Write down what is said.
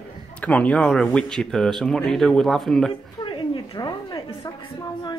Come on, you're a witchy person. What do you do with lavender? You put it in your drawer, make your socks smell nice.